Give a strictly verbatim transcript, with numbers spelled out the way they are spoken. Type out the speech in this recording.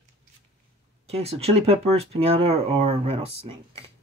Okay, so chili peppers, piñata, or rattlesnake.